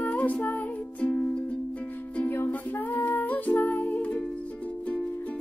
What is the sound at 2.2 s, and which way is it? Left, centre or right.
Music, left.